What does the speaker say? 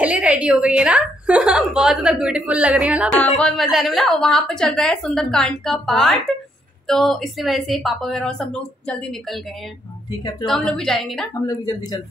पहले रेडी हो गई है ना, बहुत ज्यादा ब्यूटीफुल लग रही है ना, बहुत मजा आने वाला। और वहाँ पर चल रहा है सुंदरकांड का पाठ, तो इसलिए वजह से पापा वगैरह और सब लोग जल्दी निकल गए हैं। ठीक है, तो हम लोग भी जाएंगे ना, हम लोग भी जल्दी चलते।